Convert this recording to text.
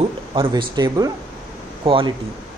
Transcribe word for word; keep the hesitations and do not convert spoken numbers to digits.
Or vegetable quality.